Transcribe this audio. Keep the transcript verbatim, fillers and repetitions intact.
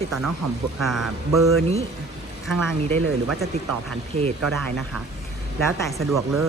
ติดต่อน้องหอมอ่าเบอร์นี้ ข้างล่างนี้ได้เลย หรือว่าจะติดต่อผ่านเพจก็ได้นะคะ แล้วแต่สะดวกเลย